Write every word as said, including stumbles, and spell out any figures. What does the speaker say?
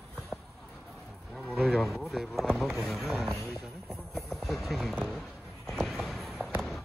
모노레일 광고 내부를 한번 보면은 의자는 기본적인 세팅이고.